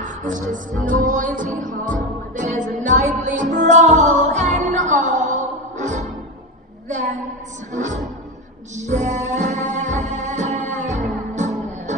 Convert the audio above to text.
It's just a noisy hall where there's a nightly brawl and all that jazz.